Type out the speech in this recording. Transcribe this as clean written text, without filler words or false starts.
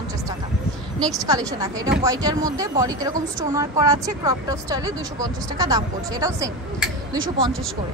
টাকা। Next collection দেখা, এটা হোয়াইটের মধ্যে বডিতে এরকম স্টোন ওয়ার্ক করা আছে, ক্রপ টপ স্টাইলে 250 টাকা দাম পড়ছে। এটাও সেম 250 করে।